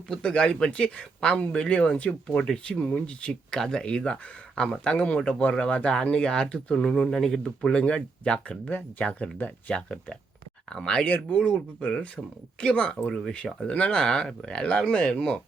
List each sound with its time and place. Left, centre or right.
0.3 s speech: centre
7.1 s speech: centre
8.6 s speech: left; by 11.0 s centre
11.0 s speech: left
11.9 s speech: centre